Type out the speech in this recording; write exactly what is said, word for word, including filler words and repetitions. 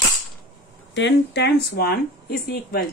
Ten times one is equal.